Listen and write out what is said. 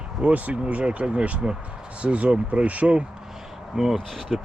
Осінь вже, звісно, сезон пройшов. Ну, от, тепер.